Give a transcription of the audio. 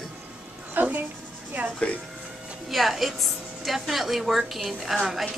Okay. Yeah. Okay. Yeah, it's definitely working. I